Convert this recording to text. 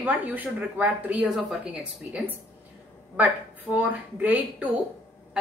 1, you should require 3 years of working experience. But for grade 2,